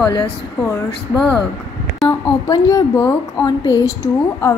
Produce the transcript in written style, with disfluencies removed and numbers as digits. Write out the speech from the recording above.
Forsberg. Now open your book on page 2.